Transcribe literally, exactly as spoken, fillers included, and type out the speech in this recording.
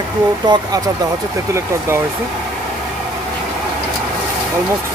একটু টক আচার দেওয়া হচ্ছে, তেঁতুলের টক দেওয়া হয়েছে। অলমোস্ট।